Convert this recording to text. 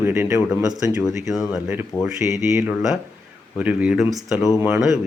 വീടിന്റെ ഉടമസ്ഥൻ ചോദിക്കുന്നത് നല്ലൊരു പോഷ് ഏരിയയിലുള്ള ഒരു വീടും സ്ഥലവുമാണ്.